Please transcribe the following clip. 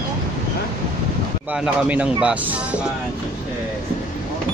Ba na kami ng bus.